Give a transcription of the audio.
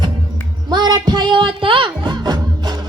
मराठा येऊ आता.